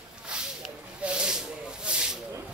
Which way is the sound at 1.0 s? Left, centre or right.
Centre.